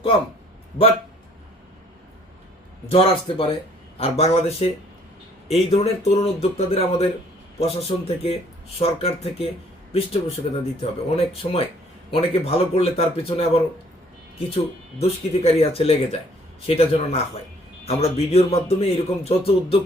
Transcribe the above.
কম, but জ্বর আসতে পারে। আর বাংলাদেশে এই ধরনের তরুণ উদ্যোক্তাদের আমাদের প্রশাসন থেকে, সরকার থেকে পৃষ্ঠপোষকতা দিতে হবে। অনেক সময় অনেকে ভালো করলে তার পিছনে আবার কিছু দুষ্কৃতিকারী আছে, লেগে যায়, সেটা যেন না হয়। আমরা ভিডিওর মাধ্যমে এরকম যত উদ্যোগ।